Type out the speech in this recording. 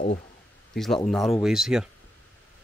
These little narrow ways here.